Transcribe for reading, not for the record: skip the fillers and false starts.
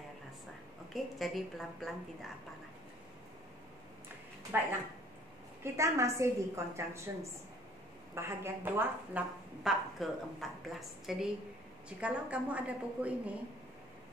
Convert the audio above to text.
Rasa. Okey, jadi pelan-pelan tidak apalah. Baiklah. Kita masih di conjunctions bahagian 2 bab ke-14. Jadi, jikalau kamu ada buku ini,